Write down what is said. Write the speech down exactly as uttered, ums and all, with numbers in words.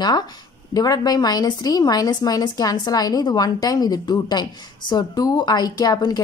Divided by minus three, minus minus cancel ஆகிடும். இது one time, இது two time. So two i கேப்னு.